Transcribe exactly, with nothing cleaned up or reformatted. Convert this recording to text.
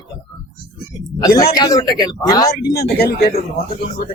அது வைக்காதவன்ட்ட கேளுப்பா. எல்லாருக்கிட்டையுமே அந்த கேள்வி கேட்டிருக்கோம். வந்திருக்கவங்க.